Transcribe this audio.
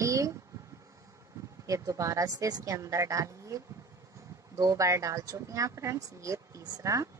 ये दोबारा से इसके अंदर डालिए। 2 बार डाल चुके हैं फ्रेंड्स, ये तीसरा।